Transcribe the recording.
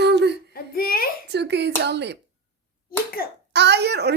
Kaldı. Hadi. Çok heyecanlıyım. Yıkıl. Hayır.